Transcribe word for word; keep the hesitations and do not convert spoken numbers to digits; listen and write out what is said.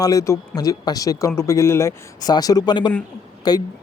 माल आहे तो म्हणजे पाचशे एकावन्न रुपये गेलेला आहे. सहाशे रुपयाने पण काही.